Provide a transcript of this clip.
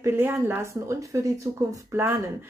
Belehren lassen und für die Zukunft planen.